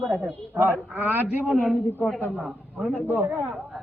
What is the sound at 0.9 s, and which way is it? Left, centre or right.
Speech, right.